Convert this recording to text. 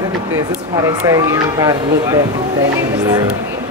Look at this. This is why they say everybody look back and dance. Yeah.